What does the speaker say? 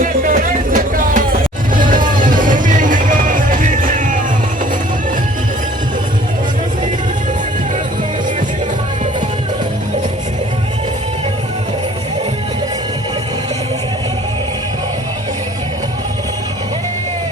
करायचं काय?